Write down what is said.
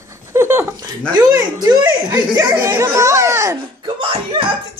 Do it, do it! I dare you. Come on. Come on, you have to.